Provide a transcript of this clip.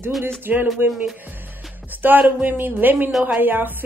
Do this journey with me. Start it with me. Let me know how y'all feel.